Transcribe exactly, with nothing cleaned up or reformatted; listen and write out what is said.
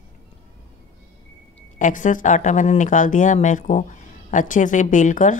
Access आटा मैंने निकाल दिया है। मैं इसको अच्छे से बेल कर।